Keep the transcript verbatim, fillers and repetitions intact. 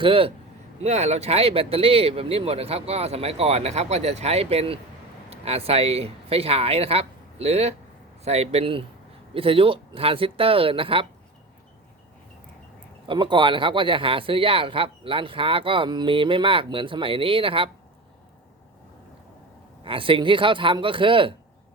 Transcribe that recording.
คือเมื่อเราใช้แบตเตอรี่แบบนี้หมดนะครับ ก็สมัยก่อนนะครับ ก็จะใช้เป็น ใส่ไฟฉายนะครับ หรือใส่เป็น วิทยุทรานซิสเตอร์นะครับ เมื่อก่อนนะครับก็จะหาซื้อยากครับ ร้านค้าก็มีไม่มากเหมือนสมัยนี้นะครับ สิ่งที่เขาทำก็คือ